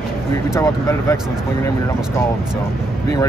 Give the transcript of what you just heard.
We talk about competitive excellence, playing your name when your number's called. So being ready.